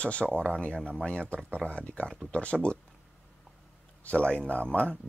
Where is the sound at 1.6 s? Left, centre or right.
Left.